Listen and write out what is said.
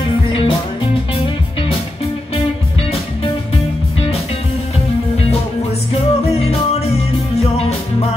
Rewind. What was going on in your mind?